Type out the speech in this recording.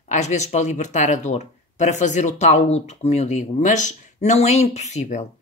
Às vezes para libertar a dor, para fazer o tal luto, como eu digo, mas não é impossível.